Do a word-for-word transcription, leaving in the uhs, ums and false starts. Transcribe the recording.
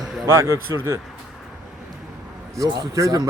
Bak öksürdü. Yok su içeceğim.